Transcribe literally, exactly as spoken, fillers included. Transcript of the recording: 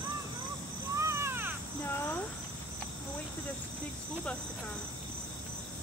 No. We'll wait for this big school bus to come.